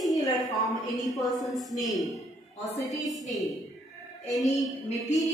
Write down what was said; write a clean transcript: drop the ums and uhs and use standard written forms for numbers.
Singular form, any person's name or city's name, any material.